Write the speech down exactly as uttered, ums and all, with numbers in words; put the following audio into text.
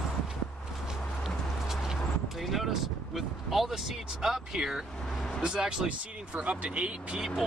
Now you notice with all the seats up here, this is actually seating for up to eight people.